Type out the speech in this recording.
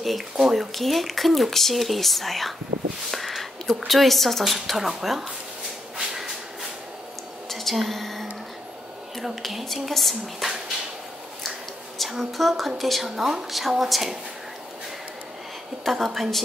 있고 여기에 큰 욕실이 있어요. 욕조 있어서 좋더라고요. 짜잔, 이렇게 생겼습니다. 샴푸, 컨디셔너, 샤워젤. 이따가 반신.